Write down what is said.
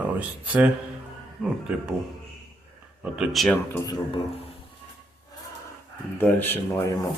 А ось це, ну, типу, отточенто зробив. Далі маємо.